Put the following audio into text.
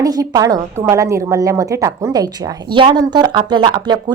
आणि ही पानं तुम्हाला निर्माल्यामध्ये टाकून द्यायची आहे. यानंतर आपल्याला आपल्या कुल